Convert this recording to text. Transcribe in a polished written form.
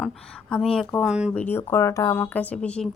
আমি এখন ভিডিও করাটা আমার কাছে বেশি।